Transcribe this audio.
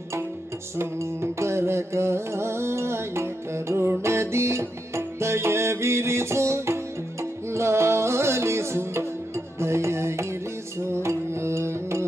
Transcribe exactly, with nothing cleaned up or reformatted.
ಸುಂದರ ಕಾಯ ಕರುಣದಿ ದಯವಿರಿಸು ಲಾಲಿಸು ದಯ ಇರಿಸು.